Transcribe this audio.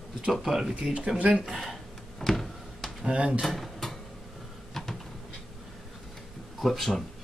The top part of the cage comes in and clips on.